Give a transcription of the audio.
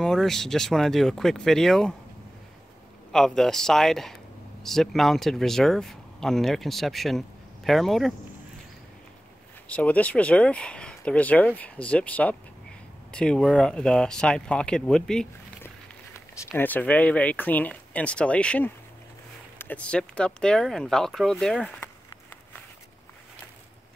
Motors. Just want to do a quick video of the side zip mounted reserve on an Air Conception paramotor. So with this reserve, the reserve zips up to where the side pocket would be, and it's a very, very clean installation. It's zipped up there and velcroed there.